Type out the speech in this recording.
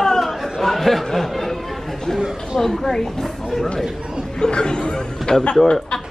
Little grapes. All right. Avatar.